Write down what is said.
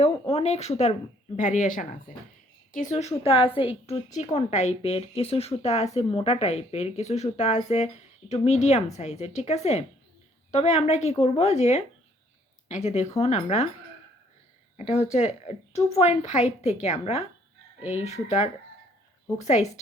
অনেক সুতার ভ্যারিয়েশান আছে। কিছু সুতা আছে একটু চিকন টাইপের, কিছু সুতা আছে মোটা টাইপের, কিছু সুতা আছে একটু মিডিয়াম সাইজের, ঠিক আছে? তবে আমরা কি করব যে এই যে দেখুন, আমরা এটা হচ্ছে 2.5 থেকে আমরা এই সুতার হুক সাইজটা।